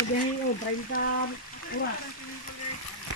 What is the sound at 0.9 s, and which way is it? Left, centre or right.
Speech, left.